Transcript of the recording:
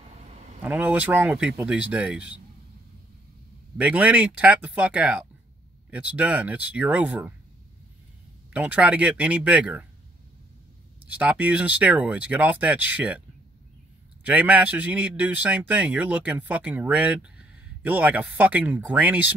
I don't know what's wrong with people these days. Big Lenny, tap the fuck out. It's done. You're over. Don't try to get any bigger. Stop using steroids. Get off that shit. Jay Masters, you need to do the same thing. You're looking fucking red. You look like a fucking Granny Smith.